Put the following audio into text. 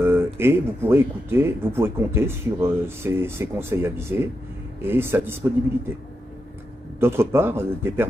Et vous pourrez compter sur ses conseils avisés et sa disponibilité. D'autre part, des